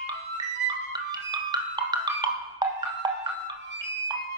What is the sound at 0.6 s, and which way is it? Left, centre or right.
Music, centre.